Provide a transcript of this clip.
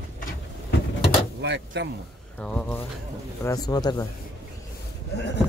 Like'dan mı? Oo, просмотрdan.